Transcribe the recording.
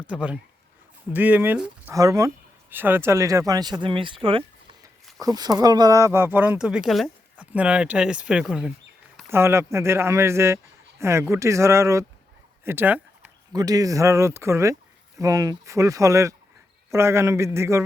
করতে পারেন। 2 ml hormone 4.5 litre পানির সাথে মিক্সড করে খুব সকালবেলা বা পরন্ত বিকেলে আপনারা এটা স্প্রে করবেন। তাহলে আপনাদের আমের যে গুটি ঝরা রোধ, এটা গুটি ঝরা রোধ করবে এবং ফুল ফলের পরাগায়ন বৃদ্ধি করবে।